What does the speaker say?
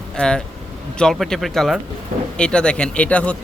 জলপাই টাইপের কালার। এটা দেখেন, এটা হচ্ছে।